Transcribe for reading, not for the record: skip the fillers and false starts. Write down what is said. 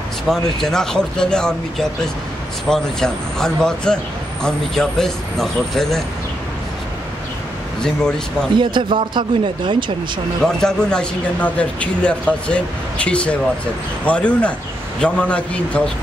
Սպանություն նախորդել է անմիջապես սպանությանը։ Հարվածը անմիջապես նախորդել է զինվորի սպանությանը։ Եթե վարդագույն է, դա ի՞նչ է նշանակում։ Վարդագույն, այսինքն նա դեռ չի լերդացել, չի սևացել։ Արյունը ժամանակի ընթացքում։